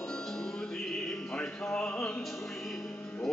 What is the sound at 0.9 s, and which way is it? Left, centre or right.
Music, centre.